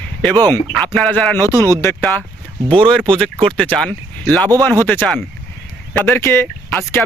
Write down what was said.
এবং আপনারা যারা নতুন উদ্যোক্তা বড়ইয়ের প্রজেক্ট করতে চান, লাভবান হতে চান, তাদেরকে আজকে।